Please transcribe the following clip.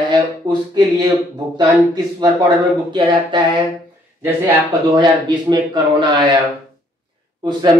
है उसके लिए भुगतान किस वर्क ऑर्डर में बुक किया जाता है। जैसे आपका 2020 में कोरोना आया, उस समय।